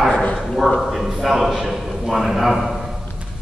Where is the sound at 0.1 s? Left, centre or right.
Left.